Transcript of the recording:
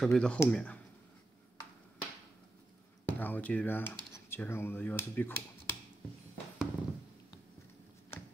设备的后面，然后这边接上我们的 USB 口。